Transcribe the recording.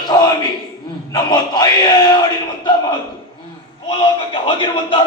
ಸ್ವಾಮಿ, ನಮ್ಮ ತಾಯಿಯೇ ಆಡಿರುವಂತಹ ಮಾತು, ಭೂಲೋಕಕ್ಕೆ ಹೋಗಿರುವಂತಹ.